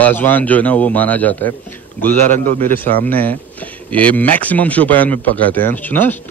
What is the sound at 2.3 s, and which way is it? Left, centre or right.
Speech, right.